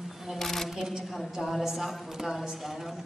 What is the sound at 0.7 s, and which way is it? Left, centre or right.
Speech, centre.